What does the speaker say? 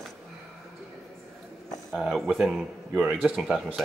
Within your existing Plasmastack,